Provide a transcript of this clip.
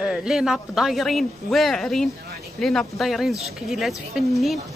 Les nappes دايرين واعرين، les nappes دايرين شكيلات فنين.